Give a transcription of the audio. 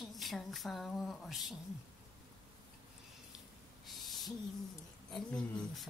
Sin klangfarver og sin almindelige.